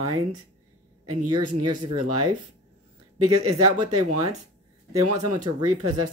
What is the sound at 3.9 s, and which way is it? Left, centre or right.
Speech, right.